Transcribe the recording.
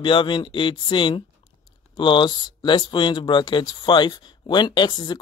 Be having 18 plus, let's put into bracket 5. When x is equal